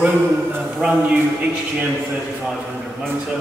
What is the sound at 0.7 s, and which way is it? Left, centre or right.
Speech, centre.